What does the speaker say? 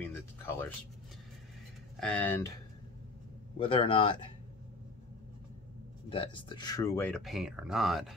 The colors. And whether or not that is the true way to paint or not,